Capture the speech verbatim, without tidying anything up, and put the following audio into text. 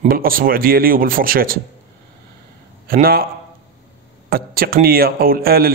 بالاصبع ديالي وبالفرشاة. هنا التقنية أو الآلة.